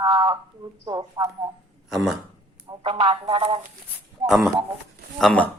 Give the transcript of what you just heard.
Feel చేశాము. అమ్మ. మీతో మాట్లాడాలనిపించింది. అమ్మ. అమ్మ.